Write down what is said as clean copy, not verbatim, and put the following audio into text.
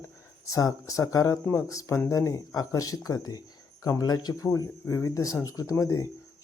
सकारात्मक स्पंदने आकर्षित करते. कमलाचे फूल विविध संस्कृतीमध्ये.